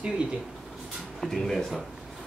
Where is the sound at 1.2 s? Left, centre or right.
Centre.